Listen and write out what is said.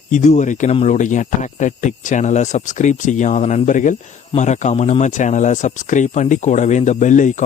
இதுவரைக்கும் நம்மளுடைய tractor tech சேனலை சப்ஸ்கிரைப் செய்யாத நண்பர்கள் மறக்காமல் நம்ம சேனலை சப்ஸ்கிரைப் பண்ணி கூடவே இந்த பெல் ஐக்கான்.